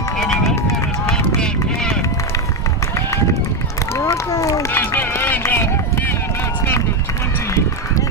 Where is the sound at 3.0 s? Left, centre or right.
Left.